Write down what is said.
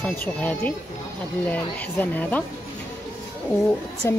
Ceinture هادي، هاد الحزام هذا، والثمن.